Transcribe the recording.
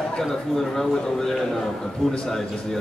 Kind of fooling around with over there in Puna side just the